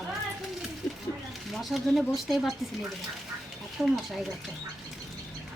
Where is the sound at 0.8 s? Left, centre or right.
Centre.